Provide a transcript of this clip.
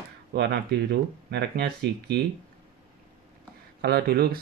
Warna biru, mereknya Ziki. Kalau dulu